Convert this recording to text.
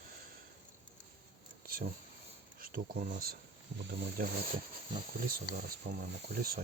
Цю штуку у нас будемо одягати на кулісу. Зараз помиємо кулісу.